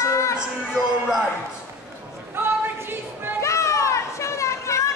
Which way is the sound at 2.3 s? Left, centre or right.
Right.